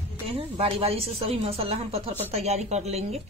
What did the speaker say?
हैं बारी बारी से सभी मसाला हम पत्थर पर तैयारी कर लेंगे।